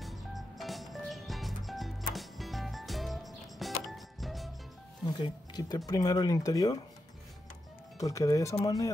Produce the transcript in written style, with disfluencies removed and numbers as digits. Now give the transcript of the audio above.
Ok, quité primero el interior porque de esa manera.